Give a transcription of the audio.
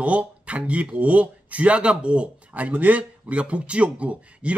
단기 보호, 주야간 보호, 아니면은 우리가 복지용구.